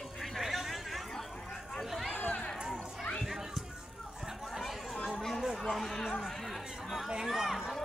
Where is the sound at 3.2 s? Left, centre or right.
Centre.